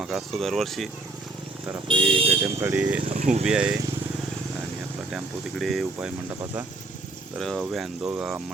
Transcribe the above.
असतो दरवर्षी. तर आपली KTM गाडी उभी आहे आणि आपला टेम्पो तिकडे उभा आहे मंडपाचा. तर व्हॅन दोघा.